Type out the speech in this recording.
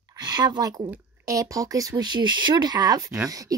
have like air pockets, which you should have, you